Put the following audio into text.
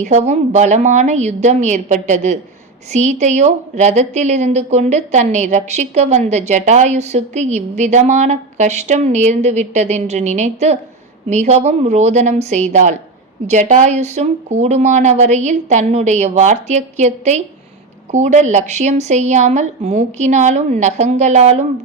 மிகவும் பலமான யுத்தம் ஏற்பட்டது. சீதையோ ரதத்திலிருந்து கொண்டு தன்னை ரட்சிக்க வந்த ஜடாயுசுக்கு இவ்விதமான கஷ்டம் நேர்ந்து விட்டதென்று நினைத்து மிகவும் ரோதனம் செய்தாள். ஜடாயுசும் கூடுமான வரையில் தன்னுடைய வார்த்தியத்தை கூட லட்சியம் செய்யாமல் மூக்கினாலும் நகங்களாலும்.